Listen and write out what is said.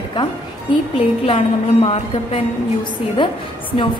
എടുക്കാം. ഈ പ്ലേറ്റിലാണ് നമ്മൾ marker pen use ചെയ്ത് സ്നോ.